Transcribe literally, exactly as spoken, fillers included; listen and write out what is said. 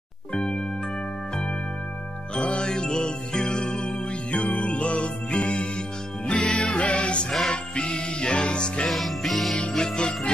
I love you, you love me. We're as happy as can be with the